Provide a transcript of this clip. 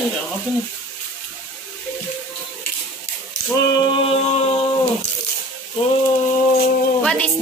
Open it. Oh! Oh! What is